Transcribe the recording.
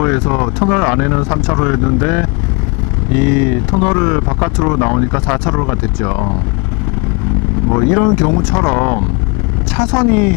터널 안에는 3차로였는데 이 터널을 바깥으로 나오니까 4차로가 됐죠. 뭐 이런 경우처럼 차선이